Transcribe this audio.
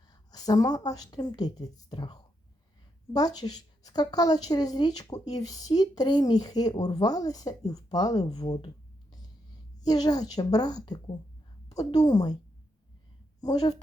А сама аж тремтить від страху. Бачиш, скакала через річку, і всі три міхи урвалися і впали в воду. Їжаче, братику, подумай, може, в